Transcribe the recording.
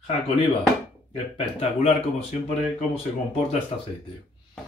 Jacoliva, espectacular como siempre cómo se comporta este aceite.